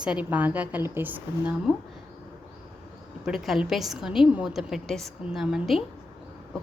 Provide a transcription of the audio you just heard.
సరి బాగా కలిపేసుకుందాము. ఇప్పుడు కలిపేసుకొని మూత పెట్టేసుకుందామండి.